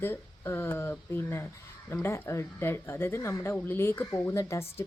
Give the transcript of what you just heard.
ഇത് പിന്നെ നമ്മുടെ അതായത് നമ്മുടെ ഉള്ളിലേക്ക് പോകുന്ന ഡസ്റ്റ്.